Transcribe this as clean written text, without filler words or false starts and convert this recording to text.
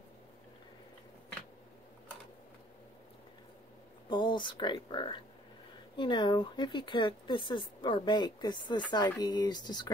Bowl scraper. You know, if you cook, this is, or bake, this is the side you use to scrape.